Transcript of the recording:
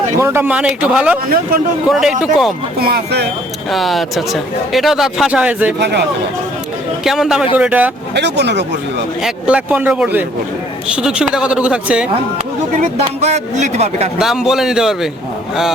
কোনোটা মানে একটু ভালো, কোনোটা একটু কম। কমা আছে। আচ্ছা আচ্ছা, এটাও দাঁত ফাঁসা হয়েছে। ফাঁকা আছে। কেমন দামের গরু এটা? এটা 15 পড়বে বাবা। 1,15,000 পড়বে। সুযোগ সুবিধা কতটুকু থাকছে? সুযোগের দাম কয়ে নিতে পারবে। দাম বলে নিতে পারবে।